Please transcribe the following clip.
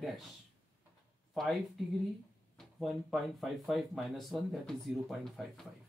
Dash 5 degree 1.55 minus 1, that is 0.55.